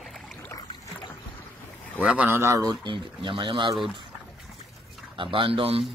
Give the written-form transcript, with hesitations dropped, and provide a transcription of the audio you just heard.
We have another road in Yamayama Road, abandoned.